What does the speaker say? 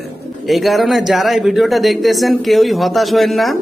এই কারণে যারা এই ভিডিওটা দেখতেছেন কেউই হতাশ হবেন না।